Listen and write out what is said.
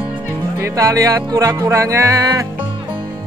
Kita lihat kura-kuranya.